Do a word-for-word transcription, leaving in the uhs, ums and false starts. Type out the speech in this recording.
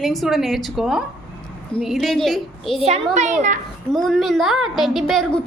Spellings కూడా నేర్చుకో. మీ- ఇదేంటి? ఇదేమో పైన. మూన్ మీద టెడ్డి బేర్.